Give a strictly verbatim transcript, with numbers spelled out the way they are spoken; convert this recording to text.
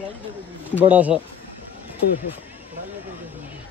बड़ा सा।